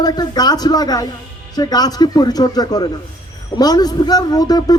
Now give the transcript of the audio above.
একটা গাছ লাগায়, সে গাছকে পরিচর্যা করে না। মানুষ রোদে।